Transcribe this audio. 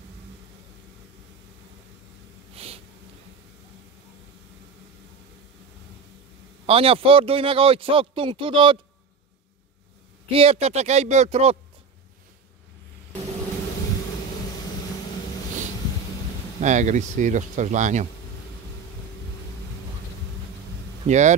Anya, fordulj meg, ahogy szoktunk, tudod? Kiértetek egyből trott. Megrisszíroztad, lányom. Gyere!